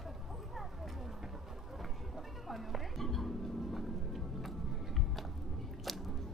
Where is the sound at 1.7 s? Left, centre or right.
Centre.